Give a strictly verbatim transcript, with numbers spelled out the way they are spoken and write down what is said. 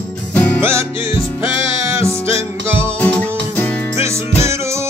That is past and gone. This little